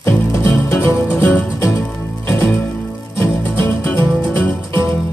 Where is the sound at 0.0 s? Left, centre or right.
Left.